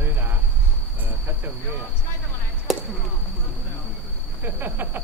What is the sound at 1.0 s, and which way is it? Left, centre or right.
Cricket, right.